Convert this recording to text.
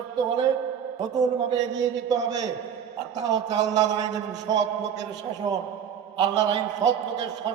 করতে হলে নতুনভাবে এগিয়ে যেতে হবে। আর তা হচ্ছে আল্লাহর আইন এবং সৎ লোকের শাসন। আল্লাহর আইন, সৎ লোকের শাসন।